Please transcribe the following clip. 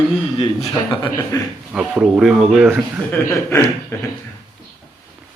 이제. 앞으로 오래 먹어야.